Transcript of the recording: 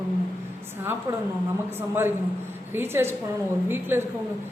சாப்பிடணும், நமக்கு சம்பாதிக்கணும், ரீசார்ஜ் பண்ணணும். ஒரு வீட்டில் இருக்கவங்க.